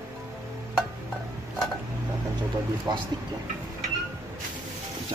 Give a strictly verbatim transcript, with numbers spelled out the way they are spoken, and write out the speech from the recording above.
Kita akan coba di plastik ya.